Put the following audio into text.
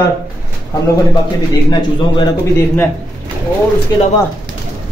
हम लोगों ने बाकी अभी देखना है, चूज़ों वगैरह को भी देखना है। और उसके अलावा।